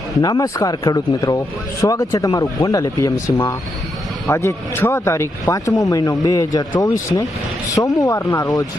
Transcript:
નમસ્કાર ખેડૂત મિત્રો, સ્વાગત છે તમારું ગોંડલ એપીએમસીમાં. આજે 6 તારીખ, પાંચમો મહિનો 2024ને સોમવારના રોજ.